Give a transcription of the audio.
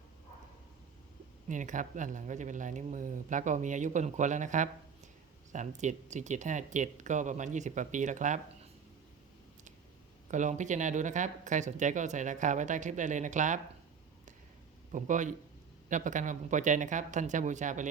นี่นะครับด้านหลังก็จะเป็นลายนิ้วมือ พระก็มีอายุพอสมควรแล้วนะครับ37 47 57 ก็ประมาณ 20 กว่าปีแล้วครับ ก็ลองพิจารณาดูนะครับ ใครสนใจก็ใส่ราคาไว้ใต้คลิปได้เลยนะครับ ผมก็ รับประกันความพึงพอใจนะครับ ท่านเช่าบูชาไป